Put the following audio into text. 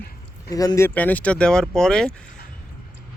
এখান দিয়ে প্যানিসটা দেওয়ার পরে।